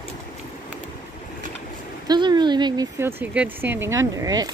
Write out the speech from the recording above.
Doesn't really make me feel too good standing under it.